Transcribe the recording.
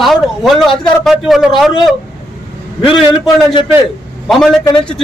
వాళ్ళు అధికార పార్టీ వాళ్ళు రారు, మీరు వెళ్ళిపోండి అని చెప్పి మమ్మల్ని ఇక్కడి నుంచి.